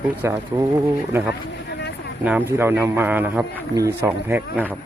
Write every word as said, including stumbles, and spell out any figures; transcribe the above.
ธุสาธุนะครับ น้ำที่เรานำมานะครับ มีสองแพ็คนะครับ